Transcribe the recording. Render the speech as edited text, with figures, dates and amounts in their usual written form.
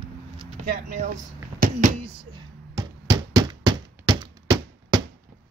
Cap nails in these.